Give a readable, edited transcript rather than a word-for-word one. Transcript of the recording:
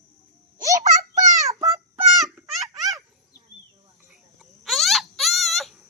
ई पप्पा पप्पा.